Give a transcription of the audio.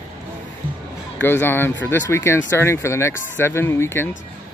Goes on for this weekend, starting for the next 7 weekends.